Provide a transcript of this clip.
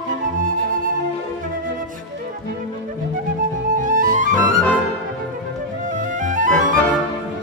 (no speech)